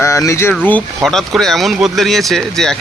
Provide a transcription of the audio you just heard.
নিজের রূপ হঠাৎ করে এমন বদলে নিয়েছে যে।